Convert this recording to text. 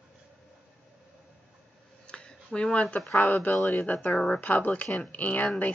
We want the probability that they're a Republican and they